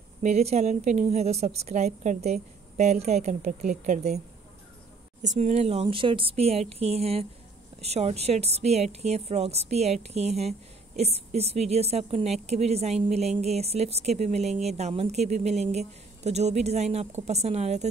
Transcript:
मेरे चैनल पे न्यू है तो सब्सक्राइब कर दें, बेल के आइकन पर क्लिक कर दें। इसमें मैंने लॉन्ग शर्ट्स भी ऐड किए हैं, शॉर्ट शर्ट्स भी ऐड किए हैं, फ्रॉक्स भी ऐड किए हैं। इस वीडियो से आपको नेक के भी डिज़ाइन मिलेंगे, स्लिप्स के भी मिलेंगे, दामन के भी मिलेंगे। तो जो भी डिज़ाइन आपको पसंद आ रहा है तो।